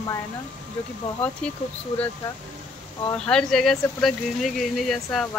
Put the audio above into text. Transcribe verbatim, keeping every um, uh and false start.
मायना, जो कि बहुत ही खूबसूरत था और हर जगह से पूरा ग्रीनरी ग्रीनरी जैसा।